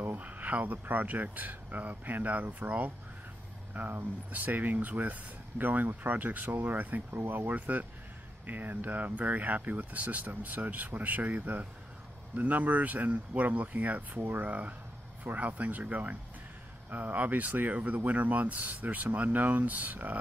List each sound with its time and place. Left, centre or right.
0.0 s speech: right
3.7 s speech: right
7.1 s speech: right